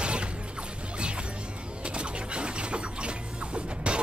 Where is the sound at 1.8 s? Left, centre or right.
Right.